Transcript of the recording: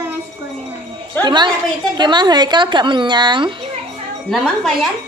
Kimang Haikal gak menyang. Lah mang payan?